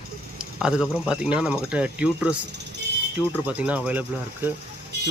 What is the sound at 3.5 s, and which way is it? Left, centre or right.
Speech, centre.